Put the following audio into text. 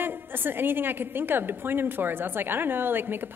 anything I could think of to point him towards. I was like, I don't know, like make a